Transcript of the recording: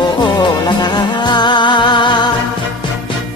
ละนา